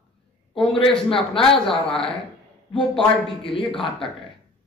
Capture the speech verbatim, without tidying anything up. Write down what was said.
कांग्रेस में अपनाया जा रहा है वो पार्टी के लिए घातक है।